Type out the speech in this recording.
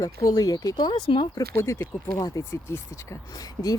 Коли який клас мав приходити купувати ці тістечка.